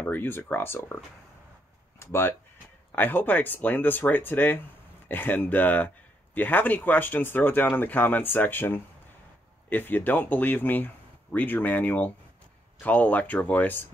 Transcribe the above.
Use a crossover. But I hope I explained this right today. And if you have any questions, throw it down in the comments section. If you don't believe me, read your manual, call Electro-Voice.